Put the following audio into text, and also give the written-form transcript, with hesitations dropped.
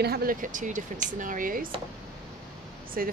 Going to have a look at two different scenarios. So the